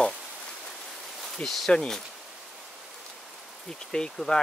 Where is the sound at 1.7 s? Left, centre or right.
Centre.